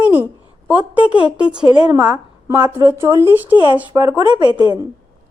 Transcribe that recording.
প্রত্যেকে একটি ছেলের মা মাত্র 40টি অ্যাসপার করে পেতেন।